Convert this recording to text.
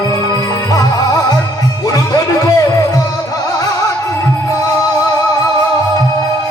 আর উলুধ্বনি। রাধা কুণ্ড।